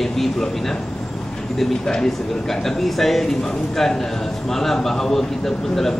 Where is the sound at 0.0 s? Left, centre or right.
Centre.